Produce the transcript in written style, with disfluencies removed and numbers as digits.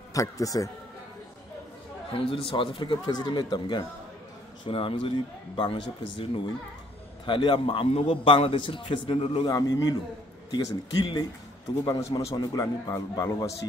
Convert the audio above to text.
থাকতেছে। আমি যদি সাউথ আফ্রিকার প্রেসিডেন্ট হইতাম কেন, শোনেন, আমি যদি বাংলাদেশের প্রেসিডেন্ট হই তাহলে আপনাকে বাংলাদেশের প্রেসিডেন্টের লোক আমি মিলুম, ঠিক আছে? কিনলেই তোকে বাংলাদেশের মানুষ অনেকগুলো আমি ভালোবাসি।